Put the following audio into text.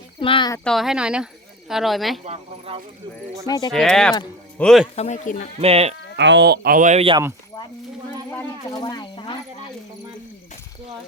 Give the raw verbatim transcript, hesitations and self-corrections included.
มาต่อให้หน่อยเนอะอร่อยไหมแม่จะเก็บไว้ก่อน เฮ้ย เขาไม่กินนะ แม่เอาเอาไว้ย วันปีใหม่เนาะ จะได้อยู่ประมาณตัว